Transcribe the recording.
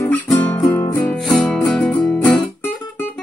(no speech)